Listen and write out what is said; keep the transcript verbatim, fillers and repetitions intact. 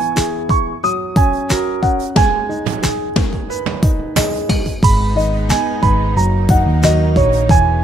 (no speech)